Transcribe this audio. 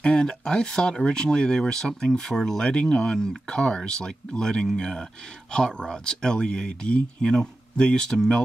And I thought originally they were something for leading on cars, like leading hot rods, LEAD, you know. They used to melt